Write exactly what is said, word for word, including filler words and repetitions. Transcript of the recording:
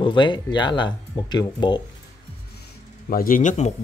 Vé giá là một triệu một bộ và duy nhất một.